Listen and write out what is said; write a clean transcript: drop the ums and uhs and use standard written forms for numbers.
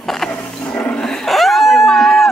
Probably why I